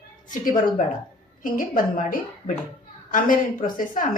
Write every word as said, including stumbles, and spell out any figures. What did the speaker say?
City ಬರೋದು ಬೇಡ. ಹೀಗೆ ಬಂದ್ ಮಾಡಿ ಬಿಡಿ. ಆಮೇಲಿನ ಪ್ರೊಸೆಸ್ ಆಮೇಲೆ.